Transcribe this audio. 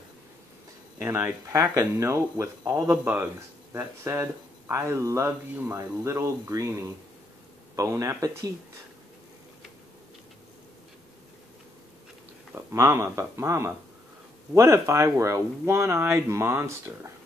And I'd pack a note with all the bugs that said, "I love you, my little greenie. Bon appetit." But mama, but mama, what if I were a one-eyed monster?